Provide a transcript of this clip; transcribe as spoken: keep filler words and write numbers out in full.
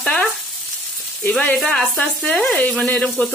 এবার এটা আস্তে আস্তে এই মানে এরকম করতে।